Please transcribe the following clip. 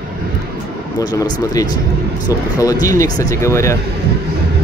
Можем рассмотреть сопку холодильник, кстати говоря.